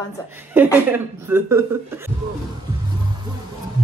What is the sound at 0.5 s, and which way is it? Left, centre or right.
Speech, centre.